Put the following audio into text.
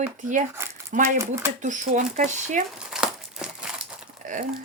Тут є, має бути тушонка ще.